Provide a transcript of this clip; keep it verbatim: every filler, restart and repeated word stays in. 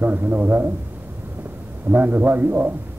If you know what that is. A man just like you are.